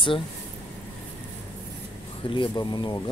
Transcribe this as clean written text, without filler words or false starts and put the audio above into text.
Хлеба много.